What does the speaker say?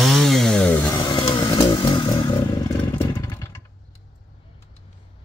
(no speech)